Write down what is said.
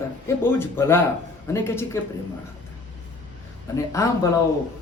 એ બહુ જ ભલા અને કહે છે કે પ્રેમાળ હતા. અને આમ ભલાઓ.